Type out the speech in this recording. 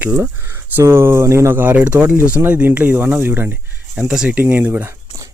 So నేను ఒక 6-7 తోటలు చూస్తున్నా. దీంట్లో ఇది వన్ చూడండి ఎంత సెట్టింగ్ అయింది కూడా.